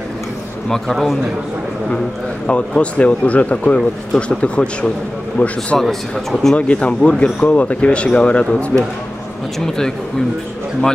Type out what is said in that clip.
Макароны. А вот после вот уже такое вот, то, что ты хочешь вот больше всего. Сладости хочу. Вот многие там бургер, кола, такие вещи говорят вот тебе. Почему-то я какую-нибудь.